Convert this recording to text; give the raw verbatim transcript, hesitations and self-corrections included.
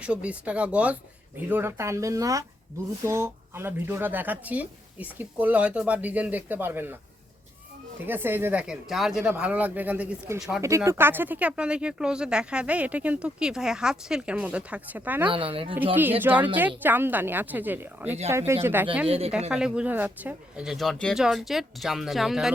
একশো বিশ টাকা গজ। ভিডিওটা টানবেন না, দ্রুত আমরা ভিডিওটা দেখাচ্ছি, স্কিপ করলে হয়তো বা ডিজাইন দেখতে পারবেন না। ঠিক আছে, এই যে দেখেন, যার যেটা ভালো লাগবে এখান থেকে স্ক্রিনশট। এটা একটু কাছে থেকে আপনাদেরকে ক্লোজে দেখা দেয়। এটা কিন্তু কি ভাই, হাফ সিল্কের মধ্যে থাকছে, তাই না? না না না, এটা এটা কি জর্জেট জর্জেট জামদানি আছে, যে অনেক টাইপের, যে আপনাকে আমি দেখেন, বুঝাই দিই, এখানে দেখালে বোঝা যাচ্ছে। এই যে জর্জেট জর্জেট জামদানি, এটা। জামদানি।